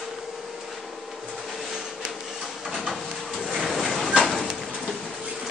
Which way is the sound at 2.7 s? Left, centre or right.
Centre.